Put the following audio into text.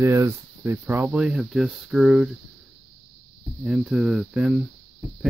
Is they probably have just screwed into the thin